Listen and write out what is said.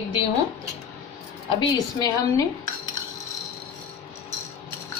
दी हूँ। अभी इसमें हमने।